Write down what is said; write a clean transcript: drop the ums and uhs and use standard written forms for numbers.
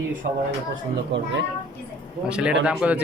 সবার আগে পছন্দ করবে। আসলে এটার দাম কত?